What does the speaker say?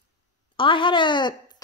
I had a